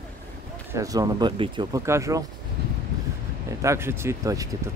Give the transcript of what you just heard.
Сейчас зону барбекю покажу. И также цветочки тут.